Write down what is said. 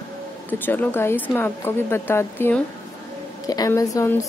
तो चलो गाइस, मैं आपको भी बताती हूँ कि अमेज़ोन।